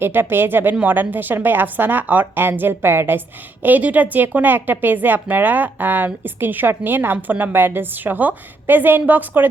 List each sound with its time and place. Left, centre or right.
0.0 s a woman's voice: right